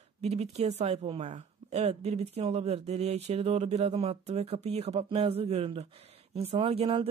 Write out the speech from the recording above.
Bir bitkiye sahip olmaya. Evet, bir bitkin olabilir. Delia içeri doğru bir adım attı ve kapıyı kapatmaya hazır göründü. İnsanlar genelde